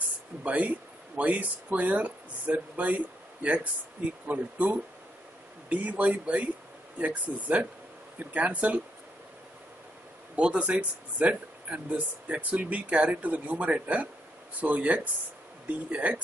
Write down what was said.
By y square z by x equal to dy by xz. You can cancel both the sides z, and this x will be carried to the numerator. So x dx.